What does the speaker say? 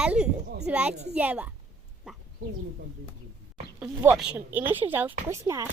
Звать Ева. Да. В общем, и мы еще взяли вкусняшки.